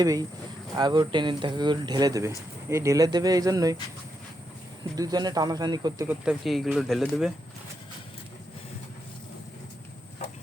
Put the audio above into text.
দেবেই, আবার টেনে দেখা ঢেলে দেবে। এই ঢেলে দেবে এই জন্যই দুজনে টানাটানি করতে করতে আর কি এইগুলো ঢেলে দেবে।